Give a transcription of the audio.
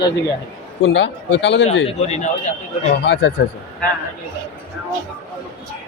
কোনটা? ওই কালো গেঞ্জি? ও আচ্ছা আচ্ছা আচ্ছা।